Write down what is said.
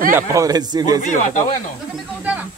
La pobre Silvia, Por viva, está bueno.